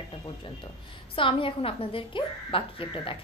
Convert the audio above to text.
পর্যন্ত। সো আমি এখন আপনাদেরকে বাকি কেপটা দেখাই।